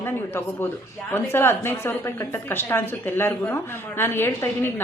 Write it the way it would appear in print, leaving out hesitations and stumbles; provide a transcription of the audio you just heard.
ನೀವು ತೊಗೋಬೋದು. ಒಂದ್ಸಲ 15,000 ರೂಪಾಯಿ ಕಟ್ಟೋದು ಕಷ್ಟ ಅನ್ಸುತ್ತೆ ಎಲ್ಲರಿಗೂ. ನಾನು ಹೇಳ್ತಾ ಇದ್ದೀನಿ ಈಗ.